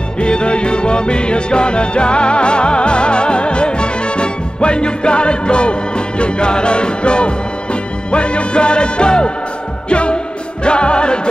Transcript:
Either you or me is gonna die. When you gotta go, you gotta go. When you gotta go, you gotta go.